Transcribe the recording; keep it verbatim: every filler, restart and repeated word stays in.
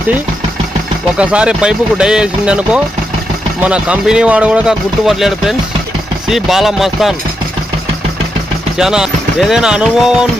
ఒకసారి పైపుకు డై వేసింది అనుకో, మన కంపెనీ వాడు కూడా గుర్తుపట్టలేడు ఫ్రెండ్స్. సి బాల మస్తాన్. చాలా ఏదైనా అనుభవం.